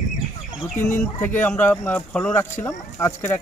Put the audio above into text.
2-3 দিন থেকে আমরা ফলো রাখছিলাম। আজকের।